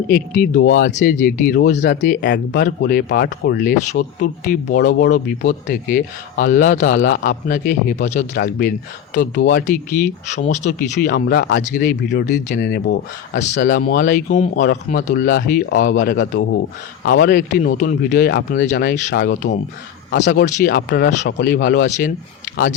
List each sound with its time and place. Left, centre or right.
0.1 s speech: left
11.1 s speech: left
13.4 s speech: left
17.1 s a man's voice: left
20.4 s speech: left
21.4 s speech: left